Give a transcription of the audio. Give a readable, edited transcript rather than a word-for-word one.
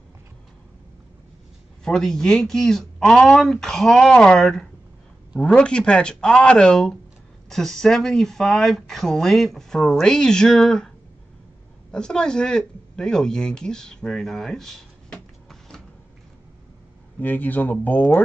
For the Yankees on card, rookie patch auto to 75, Clint Frazier. That's a nice hit. There you go, Yankees. Very nice. Yankees on the board.